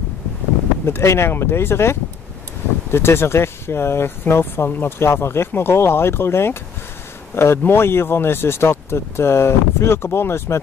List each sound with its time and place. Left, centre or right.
0.8 s speech: left